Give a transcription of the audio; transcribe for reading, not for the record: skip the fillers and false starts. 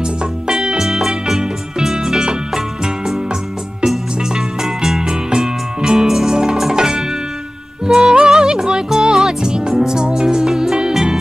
妹爱歌情重。